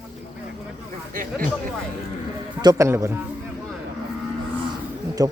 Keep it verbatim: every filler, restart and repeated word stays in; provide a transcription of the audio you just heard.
จบกันเลยบ่ จบ